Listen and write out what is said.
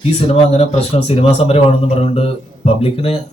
ഈ സിനിമ അങ്ങനെ പ്രശ്നം സിനിമാ സമരമാണെന്ന് പറഞ്ഞുകൊണ്ട് പബ്ലിക്കിനെ.